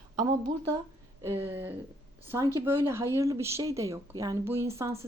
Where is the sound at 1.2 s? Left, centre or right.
Centre.